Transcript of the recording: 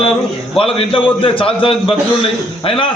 వాళ్ళకి ఇంట్లో పోతే చాలా చాలా బతుకులు ఉన్నాయి. అయినా.